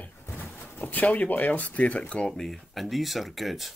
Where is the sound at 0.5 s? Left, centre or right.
Left.